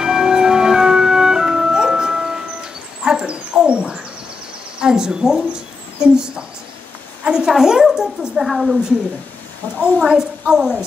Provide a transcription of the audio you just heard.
Ik heb een oma en ze woont in de stad. En ik ga heel dikwijls bij haar logeren, want oma heeft allerlei.